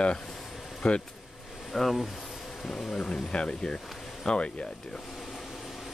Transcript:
Put, oh, I don't even have it here. Oh wait, yeah, I do.